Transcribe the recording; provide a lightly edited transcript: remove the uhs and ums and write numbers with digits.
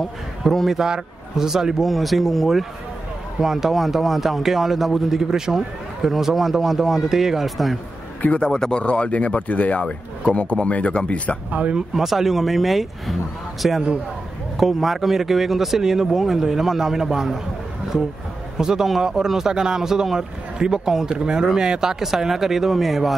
Prome mitar nos a sali bon, nos a hinka un gol. Wanta, wanta, wanta. Aunke Onlet na buta un tiki preshon, pero nos a wanta, wanta, wanta te yega half time. Kiko tabata bo ròl den e partido di awe komo mediokampista? Awe m'a sali un mei mei, sendo ku marka mira ku e wega no ta saliendo bon, enton el a manda mi na banda. So, nos ta tonga, ora nos ta gana, nos ta tonga riba counter, ku ora mi haña atake sali na kareda pa mi haña bala.